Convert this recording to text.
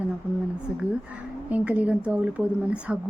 ಆಪುಂಡು ಮನಸ್ಸುಗು. ಎಂಕಲೆಗಂತೂ ಅವ್ಲು ಪೋದು ಮನಸ್ಸು.